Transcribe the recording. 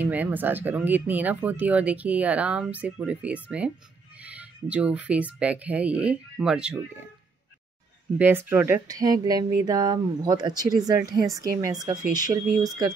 मैं मसाज करूँगी, इतनी इनफ होती है। और देखिए ये आराम से पूरे फेस में जो फेस पैक है ये मर्ज हो गया। बेस्ट प्रोडक्ट है ग्लैमवेदा, बहुत अच्छे रिजल्ट हैं इसके। मैं इसका फेशियल भी यूज़ करती।